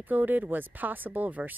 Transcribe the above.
Scapegoated was possible versus.